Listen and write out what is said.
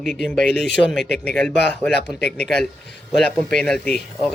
Magiging violation, may technical ba? Wala pong technical, wala pong penalty. Okay.